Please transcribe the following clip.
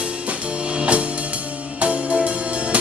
(no speech)